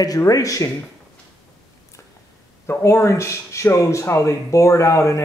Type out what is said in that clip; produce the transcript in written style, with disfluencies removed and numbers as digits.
Exaggeration, the orange shows how they bored out an